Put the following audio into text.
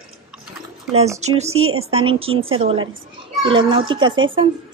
Las Juicy están en 15 dólares. Y las náuticas esas.